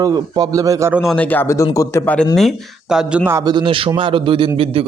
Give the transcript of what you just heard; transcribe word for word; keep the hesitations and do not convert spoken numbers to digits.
প্রবলেমের কারণে অনেকে আবেদন করতে পারেননি, তার জন্য আবেদনের সময় আরও দুই দিন বৃদ্ধি।